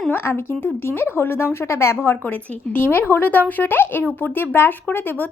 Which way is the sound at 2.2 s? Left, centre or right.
Left.